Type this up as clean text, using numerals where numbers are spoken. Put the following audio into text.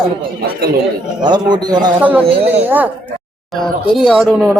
மக்கள் வண்டி. வளர்ப்பு மக்கள் வண்டி இல்லைங்க. பெரிய ஆடு ஒன்று.